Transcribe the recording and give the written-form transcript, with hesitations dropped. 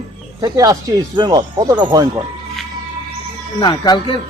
থেকে আসছে ইস্টবেঙ্গল, কতটা ভয়ঙ্কর? না, কালকে।